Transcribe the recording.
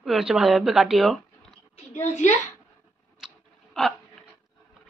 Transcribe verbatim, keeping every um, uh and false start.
হচ্ছে ভালোভাবে কাটিও। ঠিক আছে।